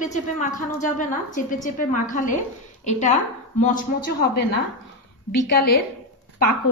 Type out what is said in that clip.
চেপে মাখানো যাবে না, চেপে চেপে মাখালে এটা মচমচে হবে না। বিকালের।